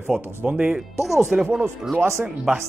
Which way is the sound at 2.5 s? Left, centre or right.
Centre.